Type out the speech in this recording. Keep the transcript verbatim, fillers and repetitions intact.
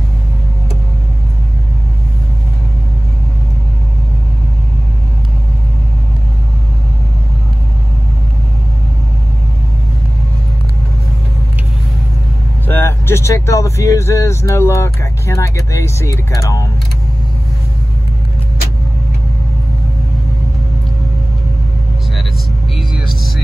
So, just checked all the fuses, no luck. I cannot get the A C to cut on. Said it's easiest to see.